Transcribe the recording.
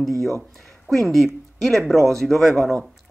Dio. Quindi i lebbrosi dovevano